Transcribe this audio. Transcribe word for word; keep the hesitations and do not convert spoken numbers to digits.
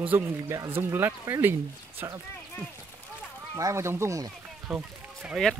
Rung thì mẹ rung lắc vãi lìn, sợ. Máy mà chống rung nhỉ? Không, sáu S.